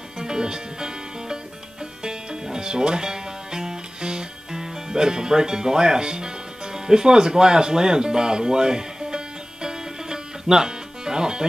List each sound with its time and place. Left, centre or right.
0.2 s music: right